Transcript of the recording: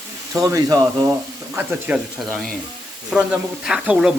처음에 이사 와서 똑같아 지하 주차장이 술 한잔 먹고 탁 타 올라.